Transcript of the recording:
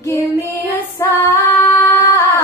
Give me a sign.